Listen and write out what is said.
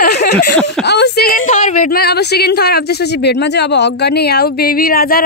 अब second third भेटमा, अब second third, अब त्यसपछि भेटमा चाहिँ अब हग गर्ने, या बेबी राजा।